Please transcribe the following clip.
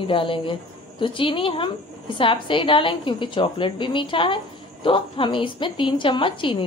डालेंगे। तो चीनी हम हिसाब से ही डालेंगे क्योंकि चॉकलेट भी मीठा है, तो हम इसमें 3 चम्मच चीनी।